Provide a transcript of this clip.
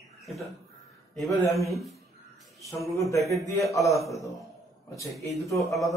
এটা। এবারে আমি সবগুলোকে ব্র্যাকেট দিয়ে আলাদা করে দেবো। আচ্ছা, এই দুটো আলাদা।